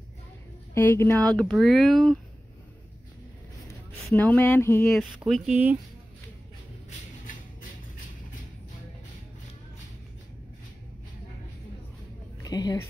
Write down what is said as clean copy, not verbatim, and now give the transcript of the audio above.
Eggnog brew. Snowman, he is squeaky. Okay, here's